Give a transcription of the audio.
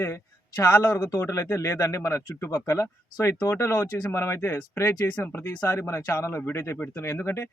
చాలా వరకు తోటలు అయితే లేదండి మన చుట్టుపక్కల. సో ఈ తోటలో వచ్చేసి మనమైతే స్ప్రే చేసిన ప్రతిసారి మన ఛానల్లో వీడియో అయితే పెడుతున్నాం. ఎందుకంటే.